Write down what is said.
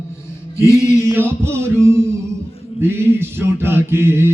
কি অপরূপ বিশ্বটাকে।